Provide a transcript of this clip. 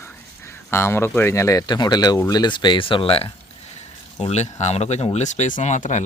ആമറോക്ക് കഴിഞ്ഞാൽ ഏറ്റവും കൂടുതൽ ഉള്ളിൽ സ്പേസ് ഉള്ള, ആമറോക്ക് കഴിഞ്ഞാൽ ഉള്ളിൽ സ്പേസ് മാത്രമല്ല.